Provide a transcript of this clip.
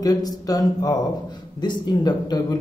Gets turned off, this inductor will